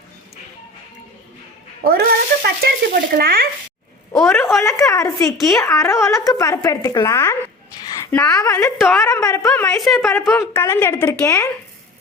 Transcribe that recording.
ஒரு உலக்கு பச்சரிசி போட்டுக்கலாம். ஒரு உலக்கு அரிசிக்கு அரை உலக்கு பருப்பு எடுத்துக்கலாம். நான் வந்து தோரம் பருப்பும் மைசூர் பருப்பும் கலந்து எடுத்திருக்கேன்.